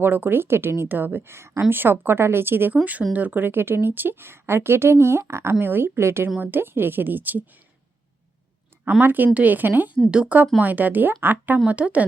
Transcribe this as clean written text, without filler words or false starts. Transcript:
বড় করেই কেটে নিতে হবে। আমি সব কটা লেচি দেখুন সুন্দর করে কেটে নিচ্ছি, আর কেটে নিয়ে আমি ওই প্লেটের মধ্যে রেখে দিচ্ছি। আমার কিন্তু এখানে 2 কাপ ময়দা দিয়ে 8টা মতো।